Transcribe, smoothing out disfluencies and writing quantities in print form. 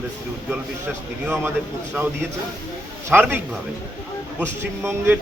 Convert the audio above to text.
শ্রী উজ্জ্বল বিশ্বাস তিনিও আমাদের উৎসাহ দিয়েছেন। সার্বিকভাবে পশ্চিমবঙ্গের।